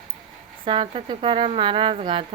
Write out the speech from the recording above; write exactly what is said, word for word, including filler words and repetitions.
सार्थ तुकाराम महाराज गाथा.